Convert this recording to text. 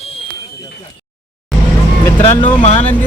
मित्रांनो, महानंदी.